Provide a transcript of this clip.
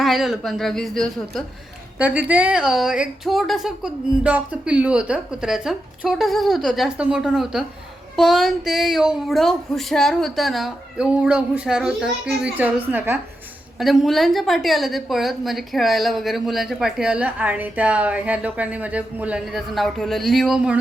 राहिलेलो 15-20 दिवस होतं. तर तिथे एक छोटंसं डॉगचं पिल्लू होतं, कुत्र्याचं, छोटंसंच होतं, जास्त मोठं नव्हतं. पण ते एवढं हुशार होतं ना, एवढं हुशार होतं की विचारूच नका. म्हणजे मुलांच्या पाठी आलं ते पळत, म्हणजे खेळायला वगैरे मुलांच्या पाठी आलं. आणि त्या ह्या लोकांनी, म्हणजे मुलांनी त्याचं नाव ठेवलं लिओ म्हणून.